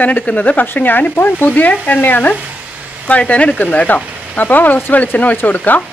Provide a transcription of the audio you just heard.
എടുക്കുന്നത്. പക്ഷെ ഞാനിപ്പോൾ പുതിയ എണ്ണയാണ് വഴറ്റാൻ എടുക്കുന്നത് കേട്ടോ. അപ്പോൾ കുറച്ച് വെളിച്ചെണ്ണ ഒഴിച്ചു കൊടുക്കാം.